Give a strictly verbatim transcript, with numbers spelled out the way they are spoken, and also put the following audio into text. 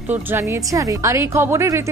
জানিয়েছে। আর এই- আর এই খবরে।